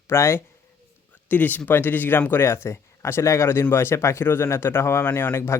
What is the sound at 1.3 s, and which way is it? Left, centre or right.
Speech, left.